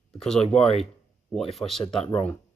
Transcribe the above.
Because I worry, what if I said that wrong?